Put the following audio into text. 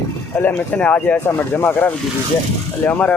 એટલે અમે છે ને આજે અસાઇનમેન્ટ જમા કરાવી દીધી છે. એટલે અમારે.